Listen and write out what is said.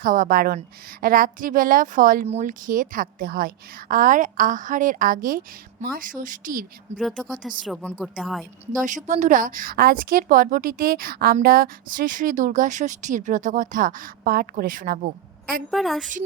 খাওয়া বারণ। রাত্রিবেলা ফলমূল খেয়ে থাকতে হয় আর আহারের আগে মা ষষ্ঠীর ব্রতকথা শ্রবণ করতে হয়। দর্শক বন্ধুরা, আজকের পর্বটিতে আমরা শ্রী শ্রী দুর্গা ষষ্ঠীর ব্রতকথা পাঠ করে শোনাবো। একবার আশ্বিন।